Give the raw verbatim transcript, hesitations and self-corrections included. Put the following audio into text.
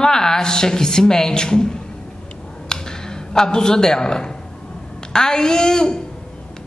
Ela acha que esse médico abusou dela. Aí.